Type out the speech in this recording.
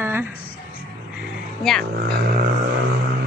Nya.